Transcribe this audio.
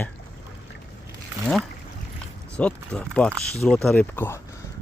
No, co to? Patrz, złota rybko.